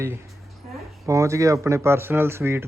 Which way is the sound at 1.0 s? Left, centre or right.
Centre.